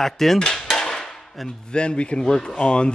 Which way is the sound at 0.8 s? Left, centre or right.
Centre.